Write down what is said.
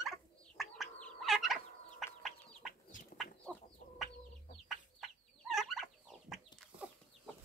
(no speech)